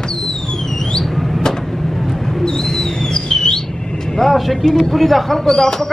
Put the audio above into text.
دا شکیلی پولی دا خلکو دا.